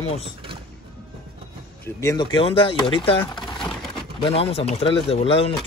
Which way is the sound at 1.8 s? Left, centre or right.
Centre.